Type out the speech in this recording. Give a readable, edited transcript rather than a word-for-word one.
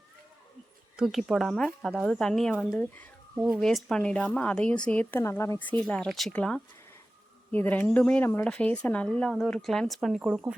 தூக்கி போடாமல், அதாவது தண்ணியை வந்து வேஸ்ட் பண்ணிடாமல் அதையும் சேர்த்து நல்லா மிக்சியில் அரைச்சிக்கலாம். இது ரெண்டுமே நம்மளோட ஃபேஸை நல்லா வந்து ஒரு கிளென்ஸ் பண்ணி கொடுக்கும்.